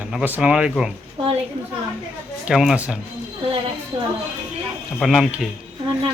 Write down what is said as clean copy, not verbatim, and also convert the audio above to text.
আসসালামু আলাইকুম। ওয়ালাইকুম সালাম। কেমন আছেন? আল্লাহ রাখছে ভালো। আপনার নাম কি? আমার নাম।